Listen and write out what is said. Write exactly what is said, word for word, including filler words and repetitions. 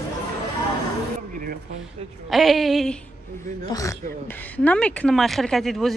Эй, намекунам, ай хел кардид бози.